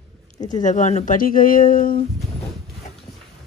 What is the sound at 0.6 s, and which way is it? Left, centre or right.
Speech, left.